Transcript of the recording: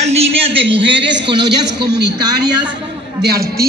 Líneas de mujeres con ollas comunitarias, de artistas.